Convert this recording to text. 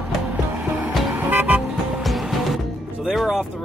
So they were off the